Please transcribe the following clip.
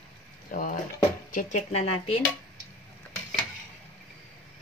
So, check na natin.